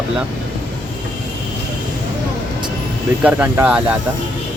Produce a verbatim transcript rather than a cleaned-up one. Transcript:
आपला. बेकार कंटाळा आला आता.